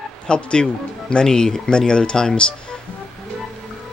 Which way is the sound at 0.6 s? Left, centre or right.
Centre.